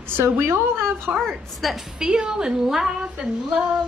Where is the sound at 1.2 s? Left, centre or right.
Centre.